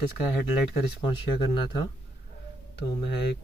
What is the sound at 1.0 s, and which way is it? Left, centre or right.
Speech, centre.